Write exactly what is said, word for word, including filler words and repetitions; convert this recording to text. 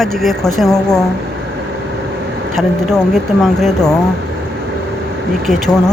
빠지게 고생하고 다른 데로 옮겼더만 그래도 이렇게 좋은.